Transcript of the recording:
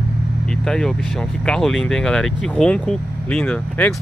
E tá aí, ó, bichão. Que carro lindo, hein, galera? E que ronco lindo. Amigos,